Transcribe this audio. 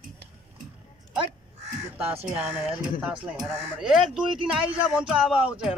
हट, यो तासै आएन यार, यो तासलाई यहाँ राख्नु पर्यो। 1 2 3 आइज भन्छ, अब आउँछ।